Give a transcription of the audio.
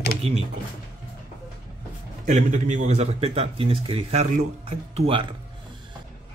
Químico. Elemento químico que se respeta, tienes que dejarlo actuar.